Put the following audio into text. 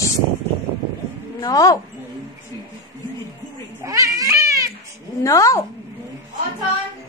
No. No.